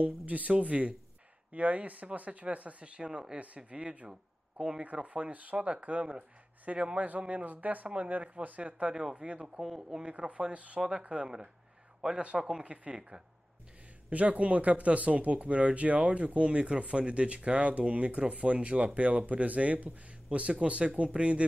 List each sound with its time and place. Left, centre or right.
0.3 s speech: right
9.6 s speech: centre
10.0 s speech: right
14.1 s speech: right